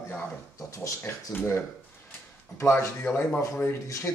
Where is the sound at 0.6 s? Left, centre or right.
Left.